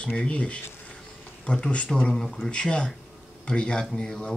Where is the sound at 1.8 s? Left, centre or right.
Centre.